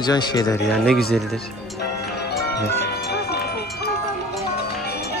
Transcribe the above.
Can şeyler ya, ne güzeldir. Evet.